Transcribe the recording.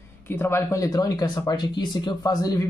Quem trabalha com eletrônica, essa parte aqui, isso aqui é o que faz ele vibrar.